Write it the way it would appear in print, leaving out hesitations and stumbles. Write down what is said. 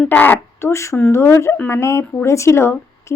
এত সুন্দর মানে পুড়েছিল কি।